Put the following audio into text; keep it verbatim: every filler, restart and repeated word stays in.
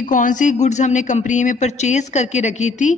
कौन सी गुड्स हमने कंपनी में परचेज करके रखी थी।